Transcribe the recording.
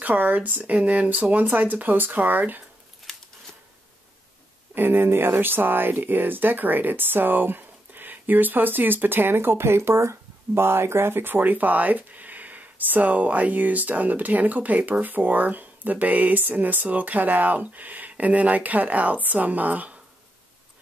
Cards, and then so one side's a postcard and then the other side is decorated. So you were supposed to use botanical paper by Graphic 45. So I used the botanical paper for the base and this little cutout, and then I cut out some